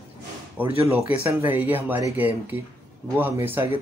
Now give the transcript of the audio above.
और जो लोकेशन रहेगी हमारे गेम की वो हमेशा की।